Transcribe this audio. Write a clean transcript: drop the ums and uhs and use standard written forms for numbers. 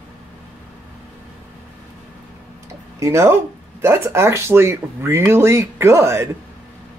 You know, that's actually really good.